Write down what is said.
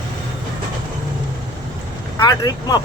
આ ટ્રીપમાં.